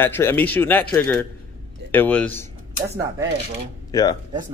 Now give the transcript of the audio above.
Me shooting that trigger, it was. That's not bad, bro. Yeah. That's